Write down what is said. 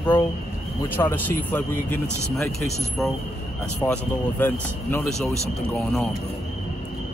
Bro. We'll try to see if like we can get into some head cases, bro. As far as the little events, you know there's always something going on, bro.